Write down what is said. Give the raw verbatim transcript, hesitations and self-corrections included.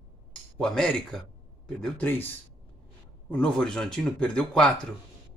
O América perdeu três. O Novorizontino perdeu quatro.